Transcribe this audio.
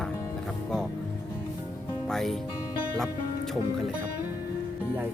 นะครับ ก็ ไป รับชมกันเลยครับ ใหญ่